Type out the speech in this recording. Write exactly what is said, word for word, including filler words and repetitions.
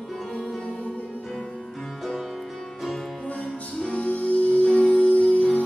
When Jesus.